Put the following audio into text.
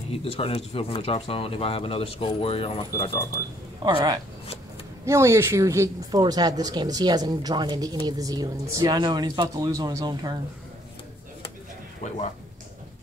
This card enters the field from the drop zone. If I have another Skull Warrior on my field, I draw a card. All right. The only issue Four's had this game is he hasn't drawn into any of the Zeons. Yeah, I know, and he's about to lose on his own turn. Wait, why?